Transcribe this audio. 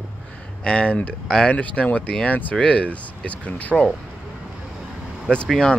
And I understand what the answer is. It's control. Let's be honest.